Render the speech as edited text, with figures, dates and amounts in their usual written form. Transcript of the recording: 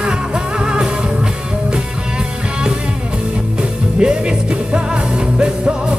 Niebieski ptak.